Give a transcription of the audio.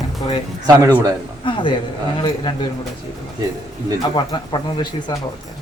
കുറേ. സ്വാമിയുടെ കൂടെ ആയിരുന്നു? അതെ, ഞങ്ങൾ രണ്ടുപേരും കൂടെ ചെയ്തത്. ചെയ്ത്. ആ പട്ടണം റഷീദ് സാറിന്റെ വർക്ക്.